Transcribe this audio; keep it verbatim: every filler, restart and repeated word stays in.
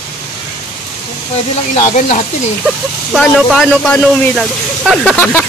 Pwede lang ilagan lahat yun eh. Paano, paano, paano umilag?